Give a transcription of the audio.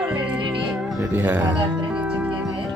Ready. Ready, হ্যাঁ। খাওয়া দাওয়া করে নিচে খেয়ে।